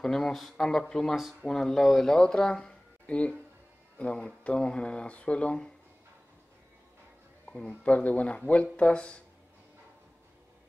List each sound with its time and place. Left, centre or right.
0.0 s speech: centre
1.1 s speech: centre
1.5 s speech: centre
2.1 s speech: centre
7.8 s speech: left